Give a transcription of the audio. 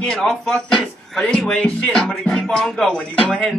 Again, oh fuck this. But anyway, shit, I'm gonna keep on going. You go ahead and